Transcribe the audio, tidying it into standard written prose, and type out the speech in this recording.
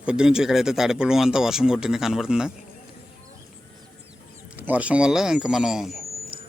పొద్దునుంచి ఇక్కడైతే తాడేపల్లి అంతా వర్షం కొట్టింది, కనబడుతుందా? వర్షం వల్ల ఇంకా మనం.